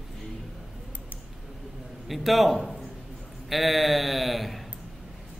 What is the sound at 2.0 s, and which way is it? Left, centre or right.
A man's voice, centre.